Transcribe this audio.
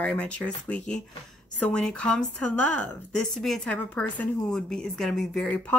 Sorry, my chair is squeaky. So when it comes to love, this would be a type of person who is going to be very